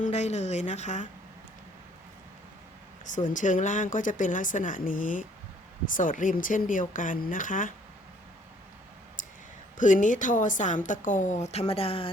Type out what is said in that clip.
ได้เลยนะคะ ส่วนเชิงล่างก็จะเป็นลักษณะนี้ สอดริมเช่นเดียวกันนะคะ ผืนนี้ทอ3ตะกอธรรมดา